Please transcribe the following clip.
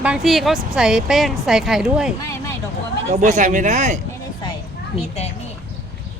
บางที่เขาใส่แป้งใส่ไข่ด้วย ไม่ไม่ดอกบัวไม่ได้ ดอกบัวใส่ไม่ได้ ไม่ได้ใส่ มีแต่นี่